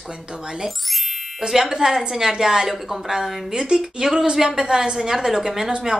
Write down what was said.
Cuento, ¿vale? Os voy a empezar a enseñar ya lo que he comprado en Beautyc y yo creo que os voy a empezar a enseñar de lo que menos me ha